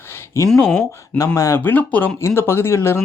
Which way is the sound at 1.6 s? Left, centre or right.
Left.